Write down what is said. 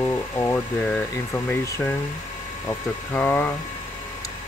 All the information of the car.